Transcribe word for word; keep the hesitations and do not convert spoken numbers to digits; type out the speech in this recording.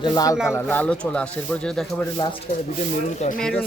এটা লাল কালার, লালও চলে আসছে। এরপর যেটা দেখাবো এটা last colour, video maroon colour. Maroon.